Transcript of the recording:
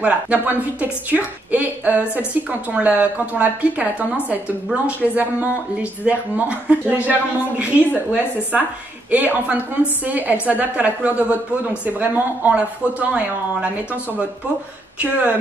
Voilà, d'un point de vue texture. Et celle-ci, quand on l'applique, elle a tendance à être blanche légèrement grise. Ouais, c'est ça. Et en fin de compte, elle s'adapte à la couleur de votre peau. Donc c'est vraiment en la frottant et en la mettant sur votre peau que